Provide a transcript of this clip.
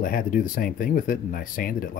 I had to do the same thing with it, and I sanded it.